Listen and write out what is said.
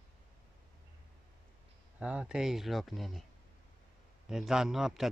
Uite aici loc, nene. De dat noaptea.